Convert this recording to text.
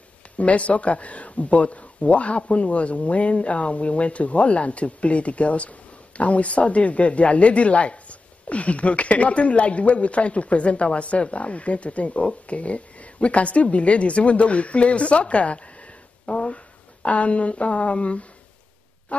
Men's soccer. But what happened was when we went to Holland to play the girls, and we saw these girls, they are ladylike. Nothing like the way we're trying to present ourselves. I was going to think, okay, we can still be ladies even though we play soccer. And